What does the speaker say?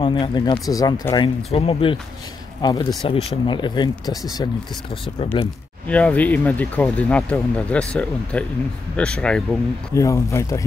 Man ja den ganzen Sand rein ins Wohnmobil, aber das habe ich schon mal erwähnt, das ist ja nicht das große Problem. Ja, wie immer die Koordinate und Adresse unter in Beschreibung. Ja, und weiterhin.